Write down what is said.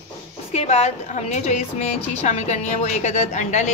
इसके बाद हमने जो इसमें चीज़ शामिल करनी है वो एक अदद अंडा ले।